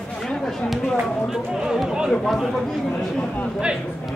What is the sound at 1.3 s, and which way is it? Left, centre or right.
Speech, centre.